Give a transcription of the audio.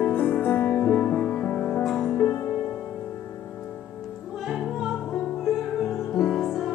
When all the world is